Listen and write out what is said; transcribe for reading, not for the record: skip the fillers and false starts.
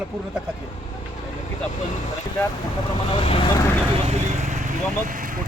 पूर्णतः खात्री आहे. नक्कीच आपण जिल्ह्यात मोठ्या प्रमाणावर 100 कोटीची वसुली किंवा मग.